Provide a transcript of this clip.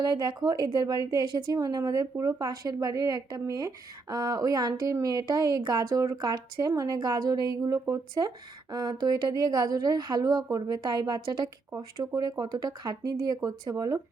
দেখো এদের বাড়িতে এসেছি, মানে আমাদের পুরো পাশের বাড়ির একটা মেয়ে, ওই আন্টির মেয়েটা এই গাজর কাটছে, মানে গাজর এইগুলো করছে। তো এটা দিয়ে গাজরের হালুয়া করবে, তাই বাচ্চাটা কি কষ্ট করে কতটা খাটনি দিয়ে করছে বলো।